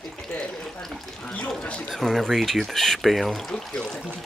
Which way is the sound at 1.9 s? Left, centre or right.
Centre.